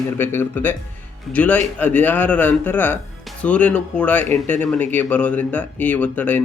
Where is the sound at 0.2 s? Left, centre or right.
Centre.